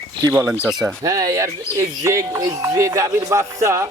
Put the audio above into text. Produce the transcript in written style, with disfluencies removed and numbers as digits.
কি বলেন চাচা? হ্যাঁ, আর এই যে গাভীর বাচ্চা।